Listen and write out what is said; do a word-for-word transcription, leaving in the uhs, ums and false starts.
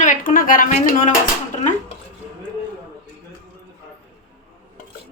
పెట్టుకున్న గరమైంది, నూనె పోసుకుంటున్నా.